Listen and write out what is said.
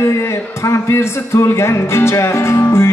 Pampersi to'lgangacha.